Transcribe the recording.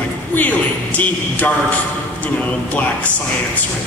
Like really deep, dark, black science, right?